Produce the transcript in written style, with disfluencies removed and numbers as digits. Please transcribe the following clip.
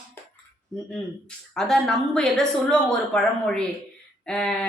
ம். அதான் நம்ம எதை சொல்லுவாங்க ஒரு பழமொழி.